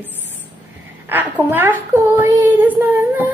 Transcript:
Ah, com arco-íris na.